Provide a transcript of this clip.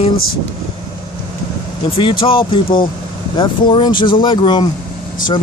And for you tall people, that 4 inches of legroom certainly.